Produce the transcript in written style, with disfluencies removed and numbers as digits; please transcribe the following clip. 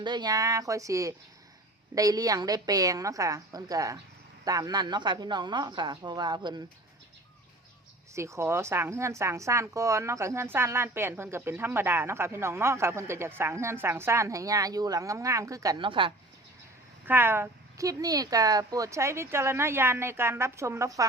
เด้อย่าค่อยสิ ได้เลี้ยงได้แปลงเนาะค่ะเพิ่นก็ตามนั้นเนาะค่ะพี่น้องเนาะค่ะ เพราะว่าเพิ่น สิขอสร้างเฮือนสร้างซ่านก่อนเนาะค่ะเฮือนซ่านล้านแป้นเพิ่นก็เป็นธรรมดาเนาะค่ะพี่น้องเนาะค่ะเพิ่นก็อยากสร้างเฮือนสร้างซ่านให้ย่าอยู่หลังงามๆคือกันเนาะค่ะ ค่ะ คลิปนี้ก็โปรดใช้วิจารณญาณในการรับชมรับฟัง